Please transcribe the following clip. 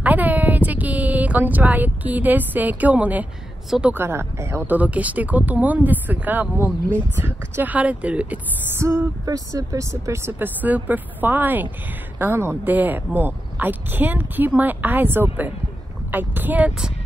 Hi there, it's Yuki. こんにちは、ゆきです。今日もね、外からお届けしていこうと思うんですが、もうめちゃくちゃ晴れてる。It's super, super, super, super, super fine. なので、もう I can't keep my eyes open. I can't.